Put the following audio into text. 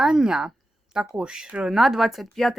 Також на 25.